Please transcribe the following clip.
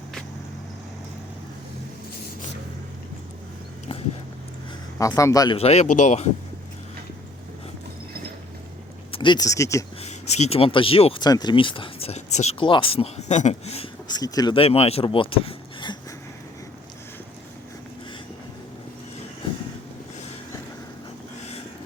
А там далі вже є будова. Дивіться, скільки вантажівок в центрі міста. Це ж класно. Скільки людей мають роботу.